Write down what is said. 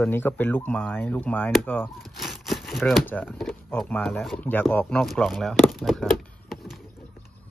ตัวนี้ก็เป็นลูกไม้ ลูกไม้นี่ก็ เริ่มจะออกมาแล้ว อยากออกนอกกล่องแล้วนะครับ